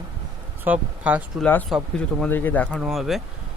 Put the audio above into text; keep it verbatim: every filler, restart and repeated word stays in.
সব first to last সব কিছু তোমাদেরকে দেখানো হবে।